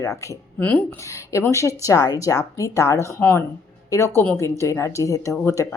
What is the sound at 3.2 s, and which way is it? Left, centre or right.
Speech, left.